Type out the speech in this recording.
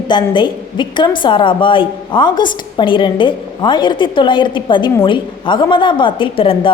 தந்தை விக்ரம் சாராபாய் ஆகஸ்ட் 12, 1913இல் அகமதாபாத்தில் பிறந்தார்.